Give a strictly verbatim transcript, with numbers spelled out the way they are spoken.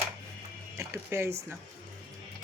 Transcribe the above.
একটু পেঁয়াজ নাও।